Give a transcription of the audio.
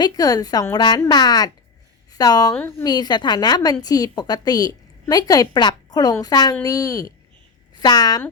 ไม่เกิน 2 ล้านบาท 2. มีสถานะบัญชีปกติ ไม่เคยปรับโครงสร้างหนี้ 3.